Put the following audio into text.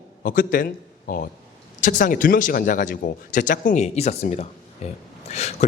그땐 책상에 두 명씩 앉아가지고 제 짝꿍이 있었습니다. 예.